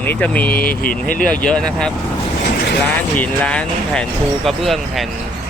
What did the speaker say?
นี้จะมีหินให้เลือกเยอะนะครับ ร้านหินร้านแผ่นปูกระเบื้องแผ่น